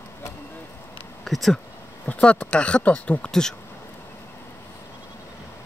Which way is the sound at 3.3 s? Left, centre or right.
Centre.